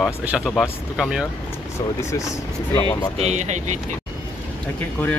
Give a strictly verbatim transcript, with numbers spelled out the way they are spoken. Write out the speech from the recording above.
A shuttle bus to come here. So this is to fill up one bottle. Stay hydrated. I get Korea.